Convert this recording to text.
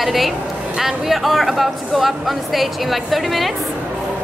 Saturday, and we are about to go up on the stage in like 30 minutes.